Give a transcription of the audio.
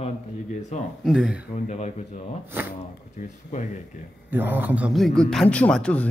얘기해서 네. 그건 내가 그저 그쪽에 수고하게 할게요. 네, 아, 감사합니다. 선생님, 그 단추 맞죠, 선생님?